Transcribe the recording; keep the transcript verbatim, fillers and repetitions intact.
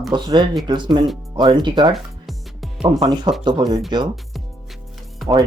বছরের replacement warranty card, company শর্ত প্রযোজ্য।